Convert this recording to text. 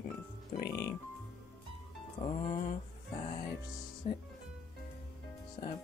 3, 4, 5, 6, 7.